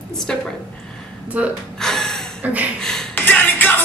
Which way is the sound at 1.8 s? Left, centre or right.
Centre.